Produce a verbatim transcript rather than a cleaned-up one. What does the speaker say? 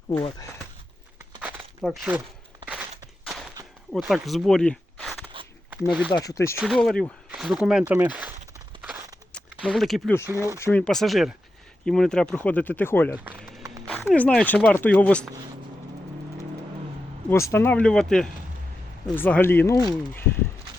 От. Так що, отак в зборі на віддачу тисячу доларів з документами. Ну, великий плюс, що він- що він пасажир, йому не треба проходити техогляд. Не знаю, чи варто його вос- восстанавлювати взагалі. Ну,